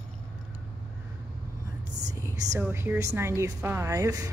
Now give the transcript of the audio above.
Let's see, so here's 95.